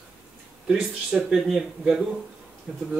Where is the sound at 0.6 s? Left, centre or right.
Centre.